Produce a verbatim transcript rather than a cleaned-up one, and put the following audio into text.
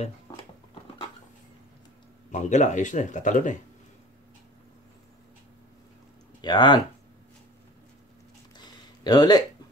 Mangga lang, ayos na eh. Katalo na eh. Yan. Ganun ulit.